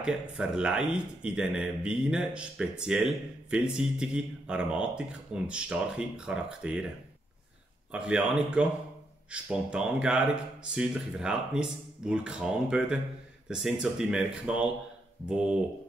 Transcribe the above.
Verleiht in diesen Weinen speziell vielseitige Aromatik und starke Charaktere. Aglianico, Spontangärung, südliche Verhältnisse, Vulkanböden, das sind so die Merkmale, die